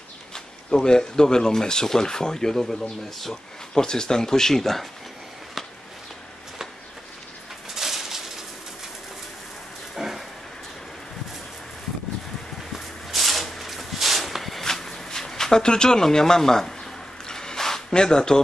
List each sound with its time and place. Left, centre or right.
0.3 s speech: centre
7.7 s bird: centre
9.9 s dog: centre
12.7 s a sound: centre